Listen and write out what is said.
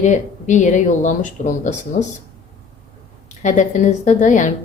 Bir yere yollamış durumdasınız. Hedefinizde de yani.